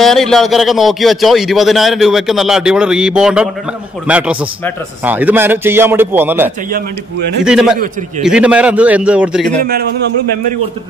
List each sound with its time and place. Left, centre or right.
0.0 s a man's voice: centre
9.6 s a man's voice: right